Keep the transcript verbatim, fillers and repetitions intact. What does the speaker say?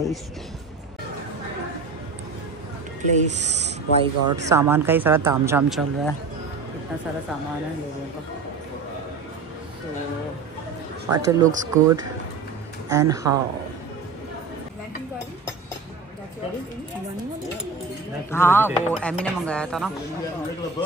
Place, my God, सामान का ही सारा तामझाम चल रहा है, इतना सारा सामान है लोगों का। So water looks good and how. हाँ, वो एमी ने मंगाया था ना।